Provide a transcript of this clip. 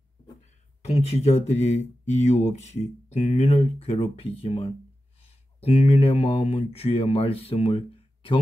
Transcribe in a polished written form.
통치자들이 이유 없이 국민을 괴롭히지만 국민의 마음은 주의 말씀을